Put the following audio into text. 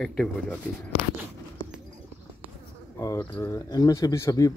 Active हो जाती हैं। और इनमें से भी सभी।